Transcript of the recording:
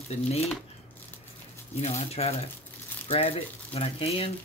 Neat, you know, I try to grab it when I can.